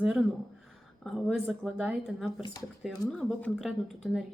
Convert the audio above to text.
Зерно ви закладаєте на перспективу, ну або конкретно тут енергія.